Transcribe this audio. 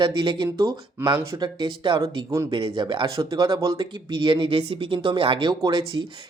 দিলে কিন্তু মাংসটার টেস্টটা আরও দ্বিগুণ বেড়ে যাবে। আর সত্যি কথা বলতে কি, বিরিয়ানি রেসিপি কিন্তু আমি আগেও করেছি।